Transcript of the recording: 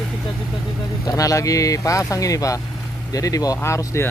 Karena lagi pasang ini, Pak. Jadi di bawah arus dia.